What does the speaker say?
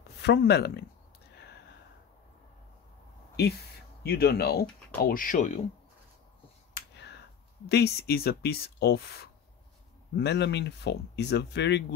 From melamine. If you don't know, I will show you. This is a piece of melamine foam. It's a very